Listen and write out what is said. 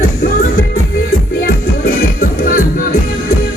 ขอใจไม่นิดเดียวฝนสิตกฟ้ามาเพียงเพียง